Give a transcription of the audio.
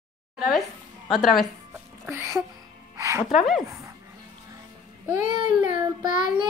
Otra vez, otra vez. Otra vez.